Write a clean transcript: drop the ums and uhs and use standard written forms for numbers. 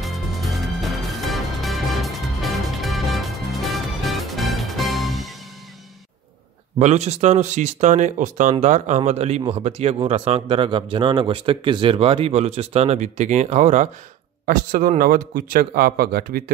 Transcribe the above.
بلوچستان ءُ سیستان ءِ استاندار احمد علی محبتی ءَ گوں رسانکدر ءَ گپ جنان ءَ گوشتگ کہ زرباری بلوچستان ءَ بیتگیں ہئور ءَ 890 کوچگ آپ ءَ گٹ بیتگ۔